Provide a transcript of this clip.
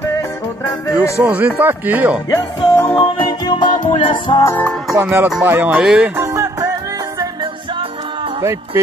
E o sonzinho tá aqui, ó. Eu sou um homem de uma mulher só. Panela de baião aí. Tem.